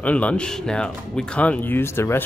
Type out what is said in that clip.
Own lunch. Now, we can't use the